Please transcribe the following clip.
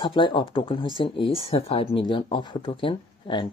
Supply of token Huichen is 5 million of token and